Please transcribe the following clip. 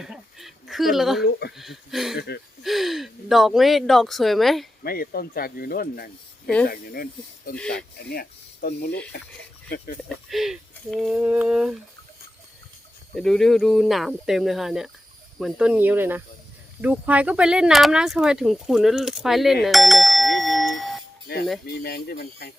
ขึ้นแล้วก็ ดอกนี่ดอกสวยไหม ไม่ต้นสักอยู่นู่นนั่นต้นสักอยู่นู่นต้นสักอันเนี้ยต้นมุลุ เออ เดี๋ยวดูดูดูหนามเต็มเลยค่ะเนี่ย เหมือนต้นงิ้วเลยนะ ดูควายก็ไปเล่นน้ำนะทำไมถึงขุนแล้วควายเล่นนะเนี่ย ฝั่งนี้มีเนี่ย เห็นไหม มีแมงที่มัน